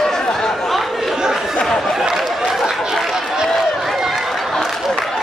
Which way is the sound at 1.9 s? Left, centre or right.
Centre.